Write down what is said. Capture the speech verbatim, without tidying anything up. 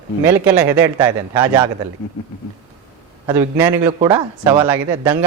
ಮೇಲಕ್ಕೆಲ್ಲ ಹೆದೇಳ್ತಾ ಇದೆ ಅಂತ ಆ ಜಾಗದಲ್ಲಿ. ಅದು ವಿಜ್ಞಾನಿಗಳು ಕೂಡ ಸವಾಲಾಗಿದೆ. ದಂಗ.